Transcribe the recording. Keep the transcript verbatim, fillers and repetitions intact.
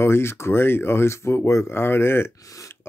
Oh, he's great. Oh, his footwork, all that.